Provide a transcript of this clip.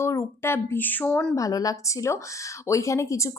রূপটা ভীষণ ভালো লাগছিল। ওইখানে কিছু।